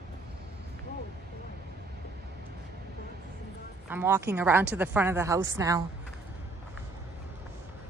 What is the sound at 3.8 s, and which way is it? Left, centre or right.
A woman's voice, centre.